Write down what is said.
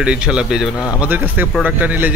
ইনশাল্লাহ পেয়ে যাবেন। আর আমাদের কাছ থেকে প্রোডাক্টটা নিলে।